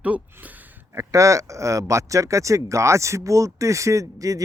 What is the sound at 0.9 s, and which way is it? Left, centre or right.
Speech, right.